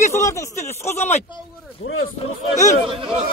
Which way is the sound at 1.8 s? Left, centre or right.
Left.